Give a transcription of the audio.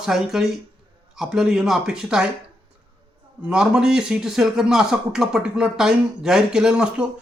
सायंकाळी आपल्याला येणं अपेक्षित आहे. नॉर्मली CET सेलकडनं असा कुठला पर्टिक्युलर टाईम जाहीर केलेला नसतो.